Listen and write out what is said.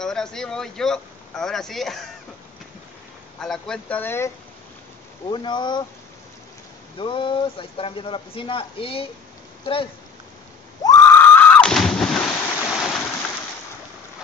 Ahora sí voy yo, ahora sí, a la cuenta de 1, 2, ahí estarán viendo la piscina, y 3.